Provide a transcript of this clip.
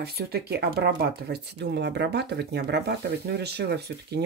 Все-таки обрабатывать. Думала обрабатывать, не обрабатывать, но решила все-таки не.